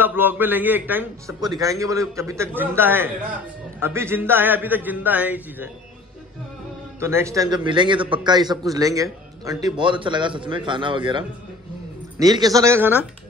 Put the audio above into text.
Blog में लेंगे एक टाइम, सबको दिखाएंगे, बोले अभी तक जिंदा है, अभी जिंदा है, अभी तक जिंदा है ये चीजें। तो नेक्स्ट टाइम जब मिलेंगे तो पक्का ये सब कुछ लेंगे। आंटी बहुत अच्छा लगा सच में खाना वगैरह। नील कैसा लगा खाना?